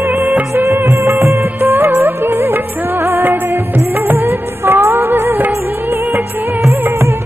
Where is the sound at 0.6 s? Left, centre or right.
Right.